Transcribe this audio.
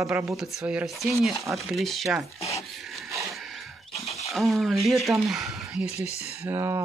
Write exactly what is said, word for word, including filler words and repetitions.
Обработать свои растения от клеща. Летом, если